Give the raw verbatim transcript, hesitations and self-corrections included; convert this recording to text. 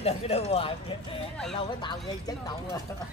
Đừng có đưa hoài, lâu mới tạo gây chấn động rồi.